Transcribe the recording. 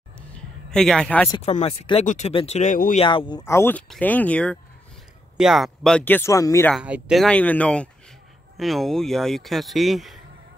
Hey guys, Isaac from Isaac Lego Tube, and today, oh yeah, I was playing here. Yeah, but guess what, mira, I did not even know. You know, oh yeah, you can't see.